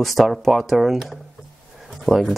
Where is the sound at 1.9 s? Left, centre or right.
Centre.